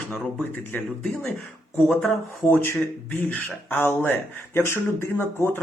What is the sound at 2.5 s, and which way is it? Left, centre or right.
A man's voice, left.